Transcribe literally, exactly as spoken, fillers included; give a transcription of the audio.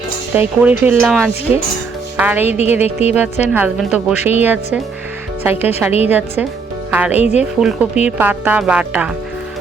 তাই করে ফেললাম আজকে। আর এই দিকে দেখতেই পাচ্ছেন হাজব্যান্ড তো বসেই আছে, সাইকেল সারিয়ে যাচ্ছে। আর এই যে ফুলকপির পাতা বাটা।